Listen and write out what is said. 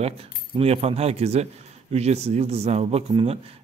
Bunu yapan herkese ücretsiz yıldızname bakımını